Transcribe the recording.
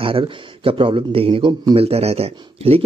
Error का problem देखने को मिलता रहता है। लेकिन